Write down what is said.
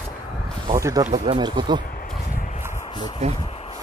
बहुत ही डर लग रहा है मेरे को तो। देखते हैं।